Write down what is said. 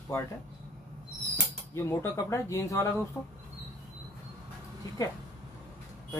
Part है। ये मोटा कपड़ा है जीन्स वाला दोस्तों, ठीक है।